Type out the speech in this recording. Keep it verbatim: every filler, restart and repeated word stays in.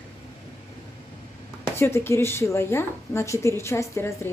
Все-таки решила я на четыре части разрезать.